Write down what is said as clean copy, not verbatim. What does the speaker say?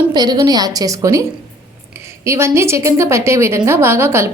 పెరుగుని యాడ్ చేసుకొని ఇవన్నీ చికెన్కి పట్టే విధంగా బాగా కలుపు.